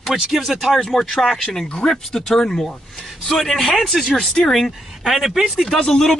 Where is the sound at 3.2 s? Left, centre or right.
Centre.